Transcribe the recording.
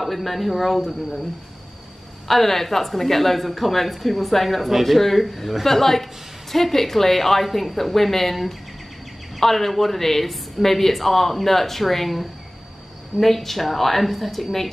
With men who are older than them. I don't know if that's going to get loads of comments, people saying that's not true. But like, typically I think that women, I don't know what it is, maybe it's our nurturing nature, our empathetic nature.